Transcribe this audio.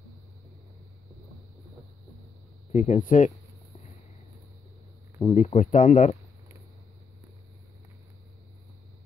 Fíjense, un disco estándar.